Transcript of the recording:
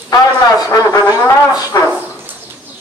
Parnas will believe milestone.